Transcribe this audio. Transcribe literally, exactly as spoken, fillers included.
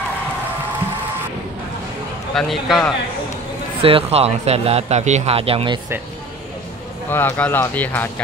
ตอนนี้ก็ ซื้อของเสร็จแล้วแต่พี่ฮาร์ดยังไม่เสร็จ พวกเราก็รอพี่ฮาร์ดกัน